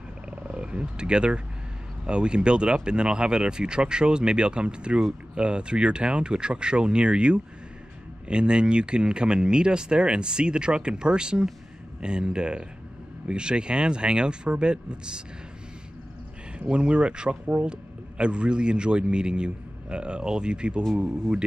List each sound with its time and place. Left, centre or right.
0.5 s roaring cats: right
2.0 s a man's voice: right
16.5 s a man's voice: right